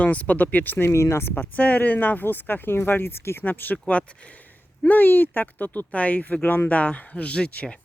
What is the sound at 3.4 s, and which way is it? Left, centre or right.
Speech, left.